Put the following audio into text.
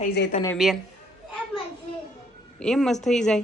થઈ જાય તને બેન, એમ જ થઈ જાય.